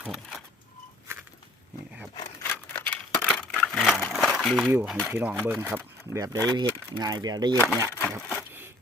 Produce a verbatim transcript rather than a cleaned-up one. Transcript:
นี่นะครับ มารีวิวให้พี่น้องเบิ่งครับ แบบใดเฮ็ดง่ายแบบใดเฮ็ดยากนะครับ